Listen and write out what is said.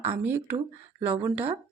আমি একটু লবণটা